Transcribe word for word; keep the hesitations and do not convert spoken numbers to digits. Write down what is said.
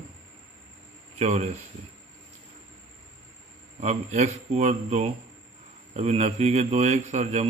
चौरासी। अब एक्स कुव्वत दो, अभी नफ़ी के दो एक्स और जमा।